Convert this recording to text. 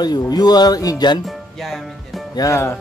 You? You are Indian? Yeah, I'm Indian. Yeah.